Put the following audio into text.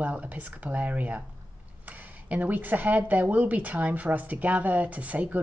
Episcopal Area. In the weeks ahead, there will be time for us to gather, to say